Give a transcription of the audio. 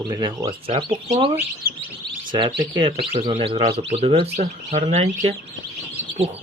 Поміж них ось це пухове. Це таке, я так щось на них зразу подивився, гарненьке.